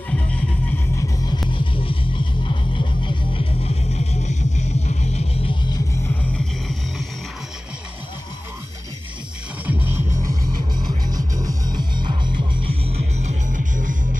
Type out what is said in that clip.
(no speech)